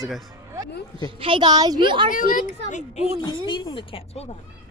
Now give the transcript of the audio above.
Guys. Okay. Hey guys, we are feeding some Wait, he's feeding the cats. Hold on.